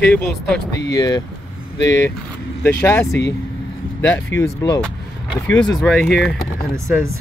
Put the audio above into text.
Cables touch the chassis, that fuse blow. The fuse is right here, and it says